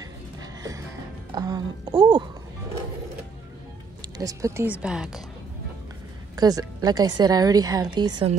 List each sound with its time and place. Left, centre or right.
0.4 s music: centre
1.3 s a sound: centre
4.2 s speech: centre
6.3 s a woman's voice: centre